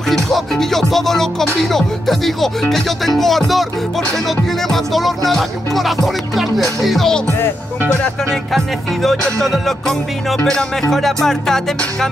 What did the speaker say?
Hip hop y yo todo lo combino. Te digo que yo tengo ardor porque no tiene más dolor nada que un corazón encarnecido. Un corazón encarnecido, yo todo lo combino, pero mejor aparta de mi camino.